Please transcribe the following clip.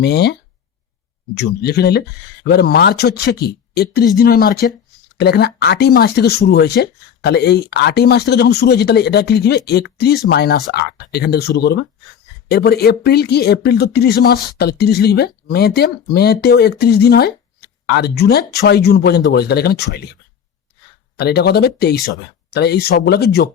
মে, June লিখে নিলে। এবারে মার্চ হচ্ছে কি 31 দিন হয় মার্চের, তাহলে এখানে 8ই মার্চ থেকে শুরু হয়েছে, তাহলে এই 8ই মার্চ থেকে যখন শুরু হয়েছে তাহলে এটা কি লিখবে 31 মাইনাস 8, এখান থেকে শুরু করবে। এরপরে এপ্রিল কি, এপ্রিল তো 30 মাস, তাহলে 30 লিখবে। মেতেও 31 দিন হয়, আর জুনে 6 জুন পর্যন্ত বলেছে, তাহলে এখানে 6 লিখবে। তাহলে এটা কত হবে? 23 হবে। তাহলে এই সবগুলোকে যোগ।